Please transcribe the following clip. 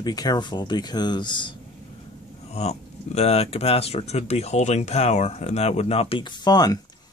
Be careful because, well, the capacitor could be holding power, and that would not be fun.